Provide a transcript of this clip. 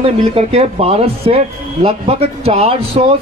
ने मिलकर के भारत से लगभग 400।